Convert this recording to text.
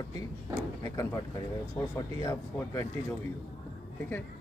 में कन्वर्ट करेगा, 440 या 420 जो भी हो, ठीक है।